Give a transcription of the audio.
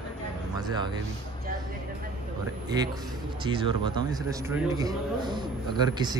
मज़े आ गए भी। और एक चीज़ और बताऊं इस रेस्टोरेंट की, अगर किसी